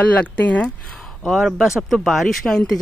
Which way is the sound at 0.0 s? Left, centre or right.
Left.